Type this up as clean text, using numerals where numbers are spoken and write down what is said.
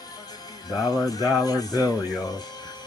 Dollar, dollar bill, yo.